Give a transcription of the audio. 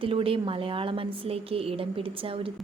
ത്തിലൂടെ മലയാള മനസ്സിലേക്ക് ഇടം പിടിച്ച ഒരു.